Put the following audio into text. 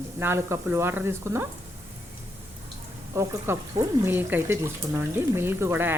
4 కప్పులు వాటర్ తీసుకుందాం. 1 cup milk అయితే తీసుకుందామండి. మిల్క్ కూడా.